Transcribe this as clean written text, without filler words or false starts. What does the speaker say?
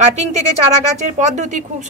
cutting থেকে চারা গাছের পদ্ধতি খুব